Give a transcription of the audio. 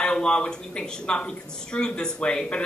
law, which we think should not be construed this way, but it